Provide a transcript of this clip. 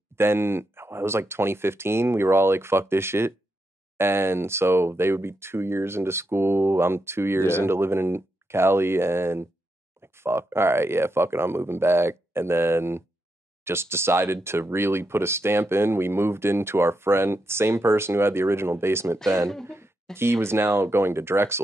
Then it was like 2015. We were all like, fuck this shit. And so they would be 2 years into school. I'm 2 years into living in Cali, and like, fuck. All right, yeah, fuck it. I'm moving back. And then just decided to really put a stamp in. We moved into our friend, same person who had the original basement, Ben. He was now going to Drexel.